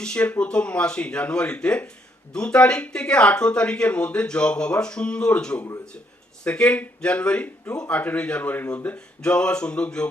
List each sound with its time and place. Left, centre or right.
0.0 s speech: centre
9.2 s speech: centre